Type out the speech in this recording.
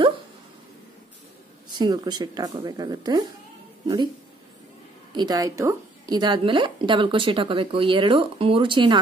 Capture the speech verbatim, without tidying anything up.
Single crochet ಹಾಕೋಬೇಕಾಗುತ್ತೆ. ನೋಡಿ, ಇದಾಯ್ತು. ಇದಾದ್ಮೇಲೆ ಡಬಲ್ ಕ್ರೋಶೆಟ್ ಹಾಕೋಬೇಕು. ಎರಡು ಮೂರು ಚೈನ್.